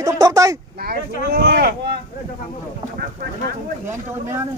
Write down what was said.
ទប់ទប់ទៅ។